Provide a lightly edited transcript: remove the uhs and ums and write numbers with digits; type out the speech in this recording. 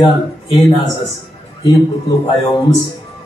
Eng aziz, eng qutlug' ayyomimiz.